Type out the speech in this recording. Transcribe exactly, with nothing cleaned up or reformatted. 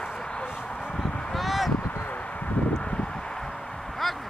Magnus!